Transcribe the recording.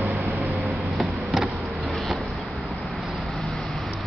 (no speech)